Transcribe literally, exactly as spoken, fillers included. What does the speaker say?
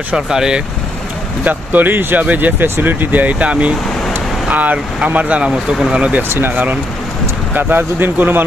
সরকারে ডাক্তারি হিসাবে যে ফেসিলিটি দেয়, এটা আমি আর আমার জানা মতো কোনখানেও দেখছি না। কারণ কাতার যদি কোনো মানুষ।